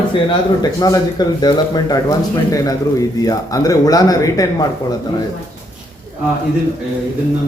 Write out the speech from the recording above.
ಏನಾದರೂ technological development, advancement ಏನಾದರೂ ಇದೆಯಾ? ಅಂದ್ರೆ ಹುಳನ ರಿಟೈನ್ ಮಾಡ್ಕೊಳ್ಳೋ ಥರ ಇದೆ? ಇದನ್ನ.